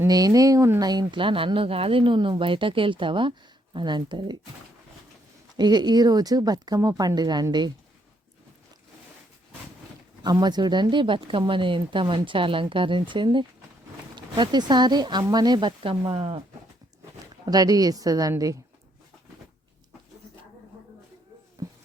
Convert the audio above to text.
నేనే ఉన్న ఇంట్లో నన్ను కాదు నువ్వు బయటకు వెళ్తావా అని అంటది. ఇక ఈరోజు బతుకమ్మ పండుగ అండి. అమ్మ చూడండి బతుకమ్మని ఎంత మంచిగా అలంకరించింది. ప్రతిసారి అమ్మనే బతుకమ్మ రెడీ చేస్తుందండి.